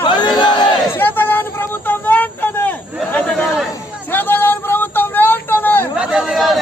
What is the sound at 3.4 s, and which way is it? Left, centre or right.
Chatter, centre.